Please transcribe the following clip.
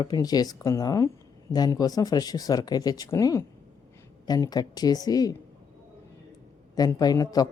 పిండి చేసుకుందాం. దానికోసం ఫ్రెష్ సొరకాయ తెచ్చుకుని దాన్ని కట్ చేసి దానిపైన.